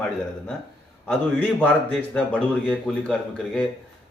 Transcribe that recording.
ಮಾಡಿದ್ದಾರೆ ಅದನ್ನು. ಅದು ಇಡೀ ಭಾರತ ದೇಶದ ಬಡವರಿಗೆ, ಕೂಲಿ ಕಾರ್ಮಿಕರಿಗೆ.